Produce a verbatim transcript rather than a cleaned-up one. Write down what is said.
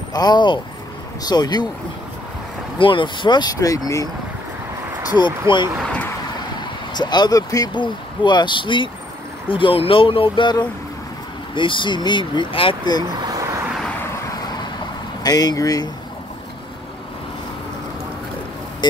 Oh, so you wanna frustrate me to a point to other people who are asleep, who don't know no better. They see me reacting angry.